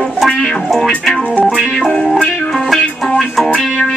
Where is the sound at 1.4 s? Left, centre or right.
Left.